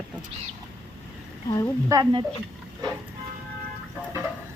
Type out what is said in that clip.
હવે ઉગતા જ નથી.